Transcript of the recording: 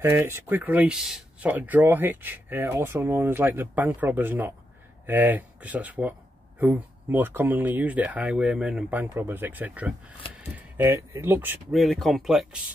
It's a quick release sort of draw hitch, also known as like the bank robber's knot, because that's who most commonly used it, highwaymen and bank robbers, etc. It looks really complex.